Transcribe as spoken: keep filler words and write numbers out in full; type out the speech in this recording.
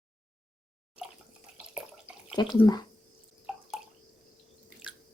조금만.